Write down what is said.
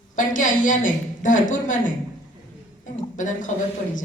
પણ કે અહીંયા નહીં, ધારપુરમાં નહીં, એમ બધાને ખબર પડી જાય.